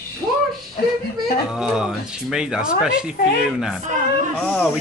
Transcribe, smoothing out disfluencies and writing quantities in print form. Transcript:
Oh, and she made that especially for you, Nan. Oh, we